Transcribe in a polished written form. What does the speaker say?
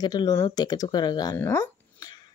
ඒකට ලුණුත් එකතු කරගන්නවා.